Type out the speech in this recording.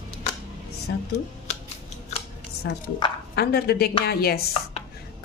Satu, satu. Under the deck-nya yes.